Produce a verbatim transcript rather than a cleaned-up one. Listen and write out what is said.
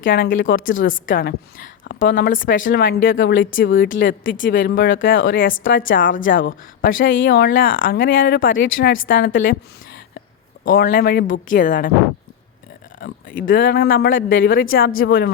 ആണെങ്കിൽ കുറച്ച് റിസ്ക്കാണ്. അപ്പോൾ നമ്മൾ സ്പെഷ്യൽ വണ്ടിയൊക്കെ വിളിച്ച് വീട്ടിലെത്തിച്ച് വരുമ്പോഴൊക്കെ ഒരു എക്സ്ട്രാ ചാർജാകും. പക്ഷേ ഈ ഓൺലൈൻ അങ്ങനെ ഞാനൊരു പരീക്ഷണാടിസ്ഥാനത്തിൽ ഓൺലൈൻ വഴി ബുക്ക് ചെയ്തതാണ്. ഇത് നമ്മൾ ഡെലിവറി ചാർജ് പോലും.